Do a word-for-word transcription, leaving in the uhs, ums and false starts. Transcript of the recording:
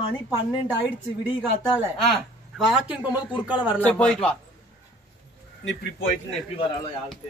மணி பன்னெண்டு ஆயிடுச்சு விடிய காத்தால. ஆ. வாக்கிங் போகும்போது குறுக்கால வரலாம். சரி போயிட்டு வா. நீ இப்படி போயிட்டு நீ எப்படி வராளோ யாருக்கு.